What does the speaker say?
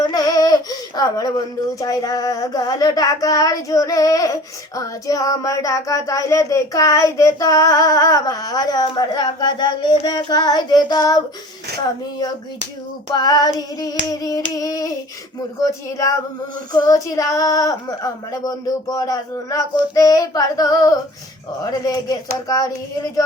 জন্যে, আমার বন্ধু চাইরা গেল টাকার জন্যে। আজ আমার টাকা চাইলে দেখাই দিতাম, আজ আমার টাকা থাকলে দেখাই দিতাম। আমিও কিছু পারি রি রি রি। মূর্খ ছিলাম, মূর্খ ছিলাম। আমার বন্ধু পড়াশোনা করতে পারতো, ওর লেগে সরকারি।